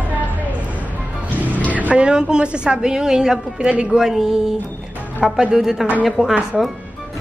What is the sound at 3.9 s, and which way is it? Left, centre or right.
Speech, centre.